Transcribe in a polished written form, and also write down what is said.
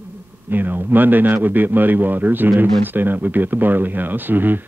You know, Monday night would be at Muddy Waters, and then Wednesday night would be at the Barley House.